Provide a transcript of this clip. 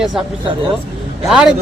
IAS officer ಯಾರು.